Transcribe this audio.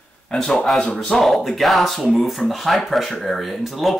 And so as a result, the gas will move from the high pressure area into the low